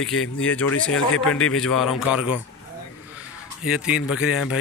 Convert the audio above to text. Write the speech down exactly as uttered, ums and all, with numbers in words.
की ये जोड़ी सेल के पिंडी भिजवा रहा हूँ कार्गो। ये तीन बकरियाँ हैं भाई।